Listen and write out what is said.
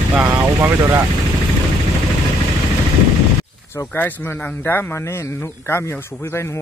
बा अमा बेदरा। स' गाइसमोन, आं दा माने गामियाव सफैबाय।